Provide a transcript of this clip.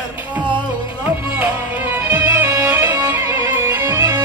Ağlama.